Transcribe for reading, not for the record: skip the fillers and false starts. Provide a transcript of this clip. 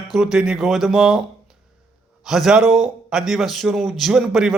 પ્રકૃતિની ગોદમાં હજારો આદિવાસીઓનું જીવન પરિવર્તન.